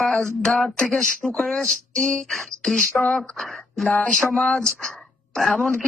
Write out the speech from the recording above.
থেকে শুরু করে কৃষক, নারী সমাজ, এমনকি।